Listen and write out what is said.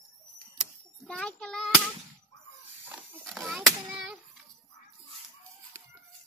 Sky color. Sky color.